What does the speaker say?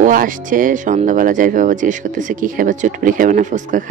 ও আসছে সন্ধ্যাবেলা, জারিফা বাবা জিজ্ঞেস করতেছে কি খাইবা, চটপটি খাইবা না ফুচকা।